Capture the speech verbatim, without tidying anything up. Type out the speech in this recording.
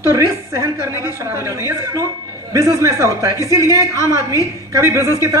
तो रिस्क सहन करने की क्षमता नहीं है। नो, बिजनेस में ऐसा होता है। इसीलिए एक आम आदमी कभी बिजनेस की तरफ।